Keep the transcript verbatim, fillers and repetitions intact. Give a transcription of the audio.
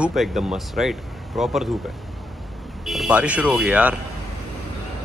धूप है एकदम मस्त, राइट, प्रॉपर धूप है। और बारिश शुरू हो गई यार।